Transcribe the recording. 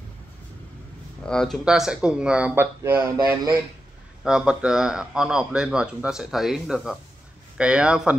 Chúng ta sẽ cùng bật đèn lên, bật on off lên và chúng ta sẽ thấy được cái phần.